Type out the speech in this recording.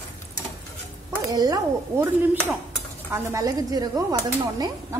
இப்போ எல்லாம் ஒரு நிமிஷம் அந்த மிளகு ஜீரகம் வதங்கின உடனே நம்ம